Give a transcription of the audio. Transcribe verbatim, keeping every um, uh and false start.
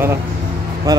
Mana.